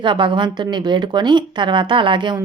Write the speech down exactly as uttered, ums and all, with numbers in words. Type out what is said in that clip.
భగవంతుణ్ణి వేడుకొని తర్వాత అలాగే.